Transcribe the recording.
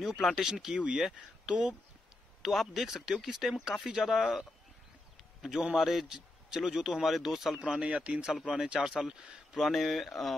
New plantation की हुई है। तो आप देख सकते हो कि इस टाइम काफ़ी ज़्यादा जो हमारे, चलो जो तो हमारे 2 साल पुराने या 3 साल पुराने, 4 साल पुराने।